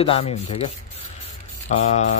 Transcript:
दामी हुन्थ्यो क्या।